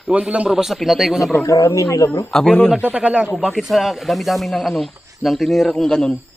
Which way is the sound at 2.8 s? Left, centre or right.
Right.